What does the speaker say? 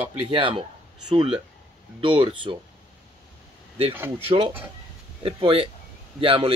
Applichiamo sul dorso del cucciolo e poi diamo le